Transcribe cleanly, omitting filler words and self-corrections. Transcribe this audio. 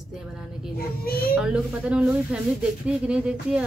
बनाने के लिए। और उन लोगों को पता नहीं उन लोगों की फैमिली देखती है कि नहीं देखती है।